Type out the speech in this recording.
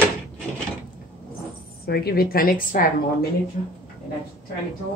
So I give it the next 5 more minutes and I turn it over.